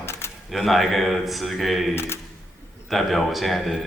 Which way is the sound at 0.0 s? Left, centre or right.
Left.